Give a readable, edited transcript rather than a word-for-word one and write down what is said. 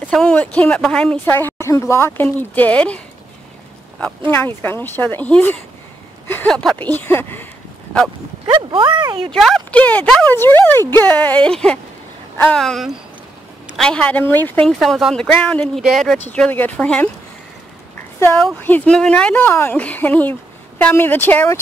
Someone came up behind me, so I had him block, and he did. Oh, now he's going to show that he's a puppy. Oh, good boy, you dropped it. That was really good. I had him leave things that was on the ground, and he did, which is really good for him. So he's moving right along, and he found me the chair, which